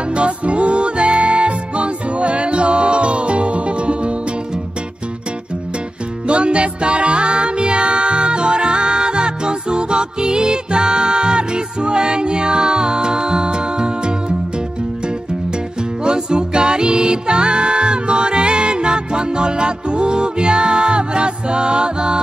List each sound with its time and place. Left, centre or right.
0.1 s music: right
6.2 s music: right
16.0 s music: right